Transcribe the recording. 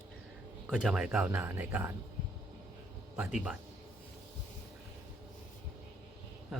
ก็จะไม่ก้าวหน้าในการ ปฏิบัติ